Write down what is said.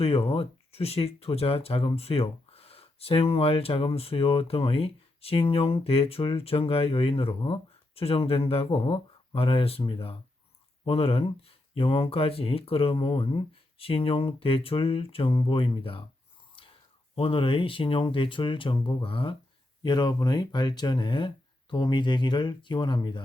수요, 주식 투자 자금 수요, 생활자금 수요 등의 신용대출 증가 요인으로 추정된다고 말하였습니다. 오늘은 영원까지 끌어모은 신용대출 정보입니다. 오늘의 신용대출 정보가 여러분의 발전에 도움이 되기를 기원합니다.